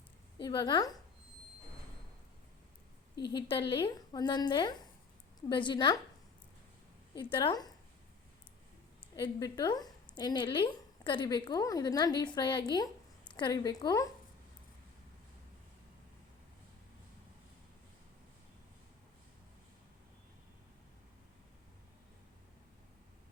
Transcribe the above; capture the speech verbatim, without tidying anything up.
ಇವಾಗ ಈ ಹಿಟ್ಟಲ್ಲಿ ಒಂದೊಂದೇ ಬಜ್ಜಿನ ಈ ಥರ ಎದ್ಬಿಟ್ಟು ಎಣ್ಣೆಯಲ್ಲಿ ಕರಿಬೇಕು. ಇದನ್ನು ಡೀಪ್ ಫ್ರೈ ಆಗಿ ಕರಿಬೇಕು.